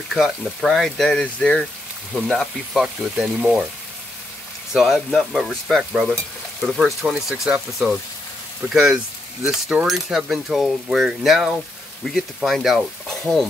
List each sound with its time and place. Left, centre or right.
0.1 s speech: centre
1.2 s speech: centre
2.1 s speech: centre
4.7 s speech: centre